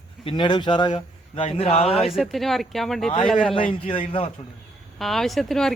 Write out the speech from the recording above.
പിന്നീട് ഉഷാറാകുക. ഇതാ ഇന്ന് രാവിലെ ആവശ്യത്തിന് പറിക്കാൻ ആയി വരുന്ന വേണ്ടിയിട്ടുള്ളതല്ലേ. ഇഞ്ചി ഇതാ ഇന്ന് പറിച്ചോണ്ട്. ആവശ്യത്തിന്.